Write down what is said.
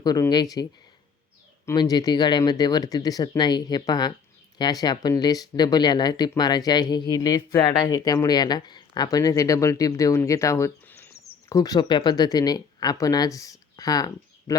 करून घ्यायची, म्हणजे ती गळ्यामध्ये वरती दिसत नाही. हे पहा, हे असे आपण लेस डबल याला टिप मारायची आहे. ही लेस जाड आहे, त्यामुळे याला आपण इथे डबल टिप देऊन घेत आहोत. खूप सोप्या पद्धतीने आपण आज हा.